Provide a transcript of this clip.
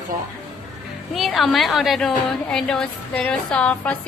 นี่เอาไหมเอาไดโนเสาร์ฟอสซิ